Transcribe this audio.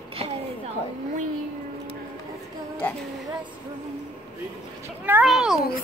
Let's go Done. To the restroom. No!